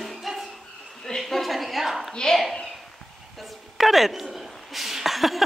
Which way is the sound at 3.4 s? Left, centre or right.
Centre.